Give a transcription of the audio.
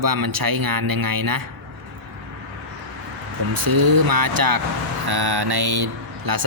ว่ามันใช้งานยังไงนะ ผมซื้อมาจาก ใน Lazada.